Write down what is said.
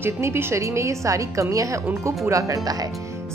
जितनी भी शरीर में ये सारी कमियां हैं उनको पूरा करता है।